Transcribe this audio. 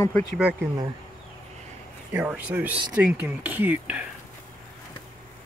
I'll put you back in there. You are so stinking cute.